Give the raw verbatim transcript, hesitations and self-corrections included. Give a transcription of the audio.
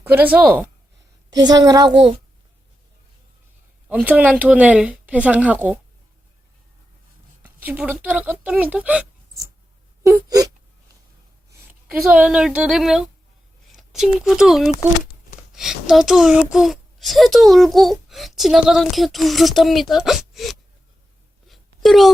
그래서 배상을 하고 엄청난 돈을 배상하고 집으로 돌아갔답니다. 그 사연을 들으며 친구도 울고 나도 울고 새도 울고 지나가던 개도 울었답니다. 그럼.